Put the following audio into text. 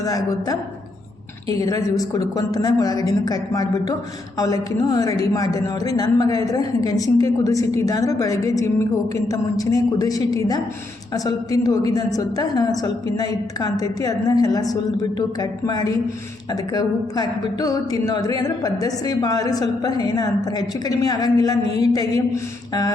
ಆಗುತ್ತಾ. ಈಗ ಇದ್ರ ಜ್ಯೂಸ್ ಕುಡ್ಕೊಂತನ ಉಳ್ಳಾಗಡ್ಡಿನೂ ಕಟ್ ಮಾಡಿಬಿಟ್ಟು ಅವಲಕ್ಕಿನೂ ರೆಡಿ ಮಾಡಿದೆ ನೋಡಿರಿ. ನನ್ನ ಮಗ ಇದ್ರೆ ಗೆಣಸಿನ್ಕಾಯಿ ಕುದಿಸಿಟ್ಟಿದ್ದ, ಅಂದ್ರೆ ಬೆಳಗ್ಗೆ ಜಿಮ್ಮಿಗೆ ಹೋಗೋಕ್ಕಿಂತ ಮುಂಚೆನೇ ಕುದಿಸಿಟ್ಟಿದ್ದ. ಸ್ವಲ್ಪ ತಿಂದು ಹೋಗಿದ್ದು ಅನ್ಸುತ್ತೆ, ಸ್ವಲ್ಪ ಇನ್ನೂ ಇತ್ತು ಕಾಣ್ತೈತಿ. ಅದನ್ನ ಎಲ್ಲ ಸುಲಿದ್ಬಿಟ್ಟು ಕಟ್ ಮಾಡಿ ಅದಕ್ಕೆ ಉಪ್ಪು ಹಾಕಿಬಿಟ್ಟು ತಿನ್ನೋದ್ರಿ. ಅಂದ್ರೆ ಪದ್ಧಸ್ರಿ ಭಾಳ ರೀ, ಸ್ವಲ್ಪ ಏನ ಅಂತಾರೆ ಹೆಚ್ಚು ಕಡಿಮೆ ಆಗಂಗಿಲ್ಲ, ನೀಟಾಗಿ.